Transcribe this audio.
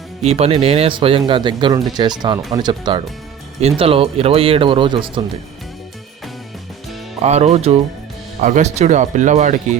ఈ పని నేనే స్వయంగా దగ్గరుండి చేస్తాను అని చెప్తాడు. ఇంతలో 27వ రోజు వస్తుంది. ఆ రోజు అగస్త్యుడు ఆ పిల్లవాడికి